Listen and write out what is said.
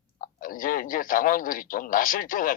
이제 당원들이 좀 나설 때가.